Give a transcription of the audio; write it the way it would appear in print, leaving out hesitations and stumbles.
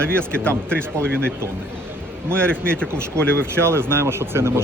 Навіски там 3,5 тонни. Ми арифметику в школі вивчали, знаємо, що це неможливо.